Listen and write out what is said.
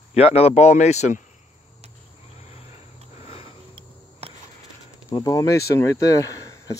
Yeah, another ball mason. Another ball mason right there. That's